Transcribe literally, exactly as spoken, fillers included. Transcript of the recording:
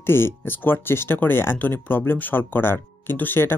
Squad চেষ্টা করে Anthony problem solve করার, কিন্তু সে এটা।